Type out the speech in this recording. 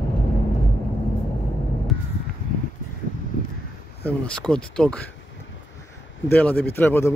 Evo nas kod tog dela gde bi trebao da